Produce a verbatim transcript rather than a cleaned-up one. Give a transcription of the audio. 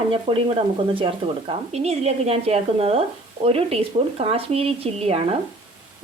മഞ്ഞൾപ്പൊടിയും കൂടെ നമുക്കൊന്ന് ചേർത്ത് കൊടുക്കാം. ഇനി ഇതിലേക്ക് ഞാൻ ചേർക്കുന്നത് ഒരു ടീസ്പൂൺ കാശ്മീരി ചില്ലിയാണ്.